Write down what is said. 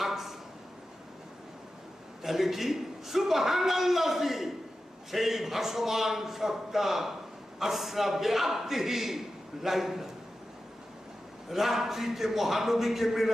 আকসা। তাহলে কি? সুবহানাল্লাহি, সেই ভাসমান সত্তা আসরা বিআবদিহি লাইলা, রাত্রিতে মহানবীকে।